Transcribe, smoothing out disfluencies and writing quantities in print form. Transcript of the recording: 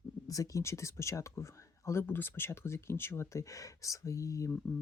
Закінчити спочатку, але буду спочатку закінчувати свої.